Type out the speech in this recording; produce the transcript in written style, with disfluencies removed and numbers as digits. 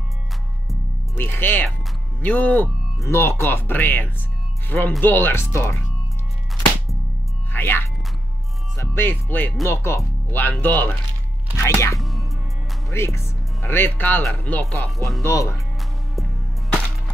We have new knockoff brands from dollar store. Hiya! The base plate knockoff, $1. Hiya! Bricks, red color knockoff, $1.